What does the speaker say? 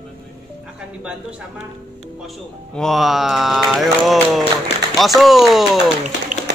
Akan dibantu sama Kosum. Wah, ayo. Kosong.